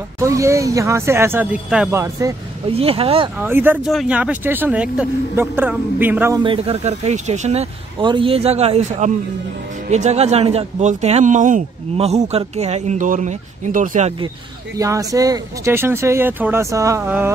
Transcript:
तो ये यहाँ से ऐसा दिखता है बाहर से। और ये है इधर जो यहाँ पे स्टेशन है, एक डॉक्टर भीमराव अंबेडकर करके स्टेशन है। और ये जगह ये जगह जाने बोलते हैं महू करके है इंदौर में, इंदौर से आगे। यहाँ से स्टेशन से ये थोड़ा सा।